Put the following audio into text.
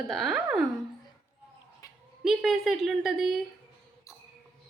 కదా? నీ ఫేస్ ఎట్లుంటుంది?